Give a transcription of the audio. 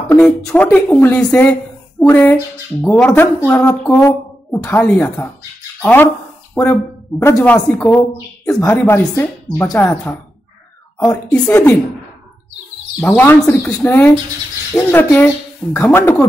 अपनी छोटी उंगली से पूरे गोवर्धन पर्वत को उठा लिया था और पूरे ब्रजवासी को इस भारी बारिश से बचाया था। और इसी दिन भगवान श्री कृष्ण ने इंद्र के घमंड को।